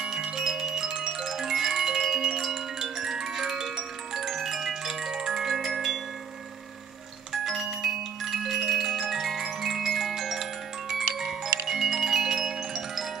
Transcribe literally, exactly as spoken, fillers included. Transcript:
(no speech)